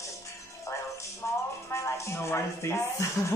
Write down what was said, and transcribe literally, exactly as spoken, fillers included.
A little small for my liking. No, what is this?